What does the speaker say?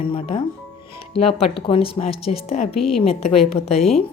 అనమాట. ఇలా పట్టుకొని స్మాష్ చేస్తే అవి మెత్తగా అయిపోతాయి.